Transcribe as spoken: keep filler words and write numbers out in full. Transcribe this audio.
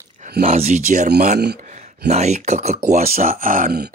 Nazi Jerman naik ke kekuasaan.